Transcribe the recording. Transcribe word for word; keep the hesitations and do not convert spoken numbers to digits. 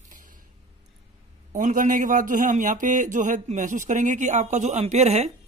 On करने के बाद जो है हम यहाँ पे जो है महसूस करेंगे कि आपका जो एम्पेयर है।